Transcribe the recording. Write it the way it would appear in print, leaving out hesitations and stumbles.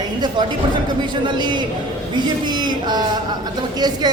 ಹಿಂದೆ 40% ಕಮಿಷನಲ್ಲಿ BJP ಅಥವಾ KSK.